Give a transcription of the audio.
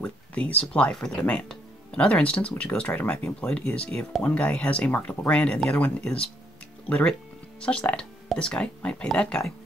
With the supply for the demand. Another instance in which a ghostwriter might be employed is if one guy has a marketable brand and the other one is literate, such that this guy might pay that guy.